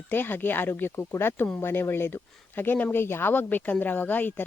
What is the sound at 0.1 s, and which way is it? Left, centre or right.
Speech, left.